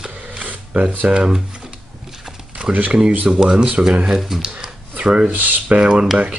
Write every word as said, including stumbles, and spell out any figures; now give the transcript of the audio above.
But um, we're just gonna use the one, so we're gonna head and throw the spare one back.